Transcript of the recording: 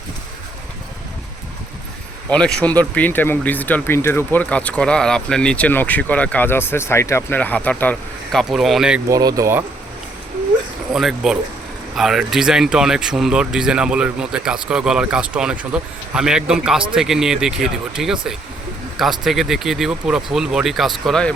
অনেক সুন্দর প্রিন্ট এবং ডিজিটাল প্রিন্টের উপর কাজ করা। আর আপনার নিচে নকশি করা কাজ আছে, সাইডে আপনার হাতাটার কাপড় অনেক বড় দেওয়া, অনেক বড়। আর ডিজাইনটা অনেক সুন্দর, ডিজাইনাবলের মধ্যে কাজ করা, গলার কাজটা অনেক সুন্দর। আমি একদম কাছ থেকে নিয়ে দেখিয়ে দিব, ঠিক আছে? কাছ থেকে দেখিয়ে দিব, পুরো ফুল বডি কাজ করা।